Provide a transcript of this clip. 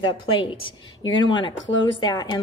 The plate, you're going to want to close that and